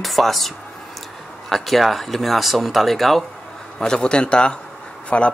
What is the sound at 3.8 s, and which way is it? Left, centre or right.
A man's voice, centre.